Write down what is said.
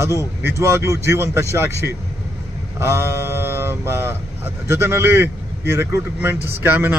ಅದು ನಿಜವಾಗ್ಲೂ ಜೀವಂತ ಸಾಕ್ಷಿ. ಜೊತೆನಲ್ಲಿ ಈ ರೆಕ್ರೂಟ್ಮೆಂಟ್ ಸ್ಕ್ಯಾಮಿನ.